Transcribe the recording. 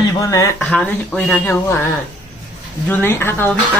बोल रहे हैं, हाले से कोई राजा हुआ है जो नहीं आता वो भी।